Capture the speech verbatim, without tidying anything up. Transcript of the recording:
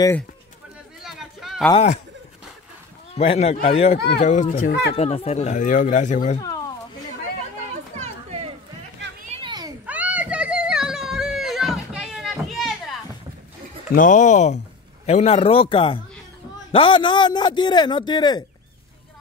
Ah. Bueno, adiós, mucho gusto. Mucho gusto conocerlo. Adiós, gracias, igual. ¡Ay, ya llegué a la orilla! Aquí hay una piedra. No, es una roca. No, no, no tire, no tire.